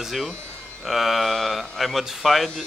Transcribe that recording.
Brazil. I modified